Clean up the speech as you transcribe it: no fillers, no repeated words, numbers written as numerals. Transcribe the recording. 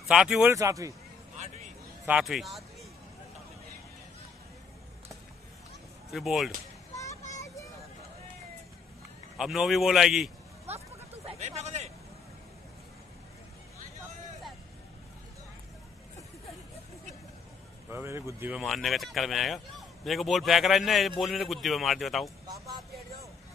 सातवीं बॉल, सातवीं, सातवीं, फिर बोल्ड। अब नौवीं बॉल आएगी। मेरे गुद्दी में मारने के चक्कर में आएगा। मेरे को बॉल फेंक रहा है ना, बॉल मेरे गुद्दी में मार दिया, बताओ।